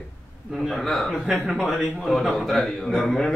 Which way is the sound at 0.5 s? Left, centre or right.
Centre.